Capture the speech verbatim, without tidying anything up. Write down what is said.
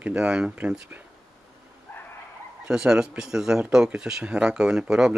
Ідеально, в принципі. Це зараз після загартовки, це ще раковини пороблено.